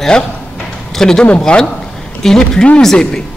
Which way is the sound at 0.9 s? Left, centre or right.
Centre.